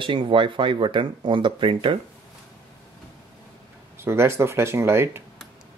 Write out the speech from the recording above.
Flashing Wi-Fi button on the printer. So that's the flashing light.